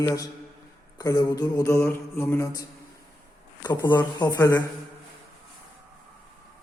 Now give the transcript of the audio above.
Kalebudur, odalar, laminat, kapılar, hafele.